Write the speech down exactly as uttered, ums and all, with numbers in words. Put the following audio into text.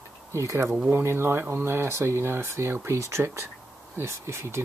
You could have a warning light on there so you know if the L P's tripped, if, if you didn't.